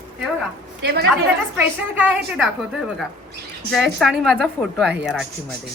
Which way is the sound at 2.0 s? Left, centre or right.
Centre.